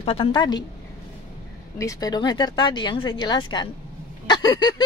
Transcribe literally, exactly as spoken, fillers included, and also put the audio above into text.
Kecepatan tadi di speedometer tadi yang saya jelaskan.